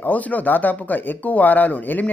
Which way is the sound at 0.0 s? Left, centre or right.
Left.